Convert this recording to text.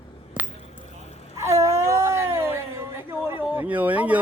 เอ้ยยังอยู่อยู่ ยังอยู่ยังอยู่